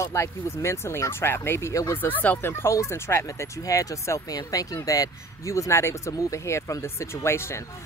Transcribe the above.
Like you was mentally entrapped. Maybe it was a self-imposed entrapment that you had yourself in, thinking that you was not able to move ahead from this situation.